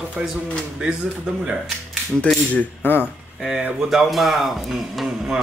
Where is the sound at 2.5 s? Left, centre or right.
Left.